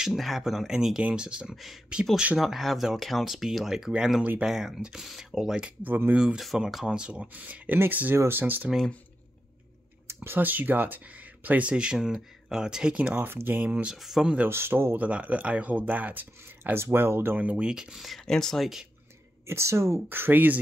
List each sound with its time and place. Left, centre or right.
0.0 s speech: centre
1.5 s speech: centre
5.8 s speech: right
6.1 s speech: centre; by 8.6 s right
10.0 s speech: right
13.9 s speech: centre
14.5 s speech: right
15.0 s speech: centre
17.4 s speech: centre
19.4 s speech: right